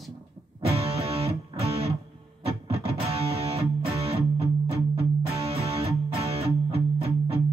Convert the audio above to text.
(no speech)